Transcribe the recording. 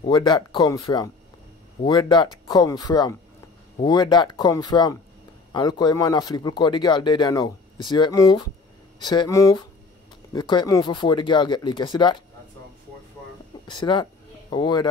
Where that come from? Where that come from? Where that come from? And look how the man a flip. Look how the girl dead there now. You see how it move? See how it move? Look how it move before the girl get licked. You see that? See that? Where that?